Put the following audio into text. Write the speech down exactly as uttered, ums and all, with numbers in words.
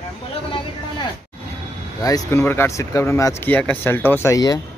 Guys Kunwar car seat cover में आज किया का सेल्टोस आई है।